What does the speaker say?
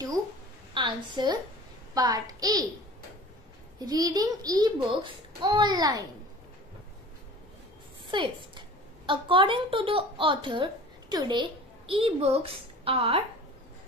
To answer part A. Reading ebooks online. Fifth, according to the author, today ebooks are.